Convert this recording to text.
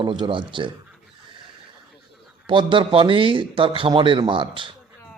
জলজ রাজ্যে। পদ্মার পানি তার খামারের মাঠ।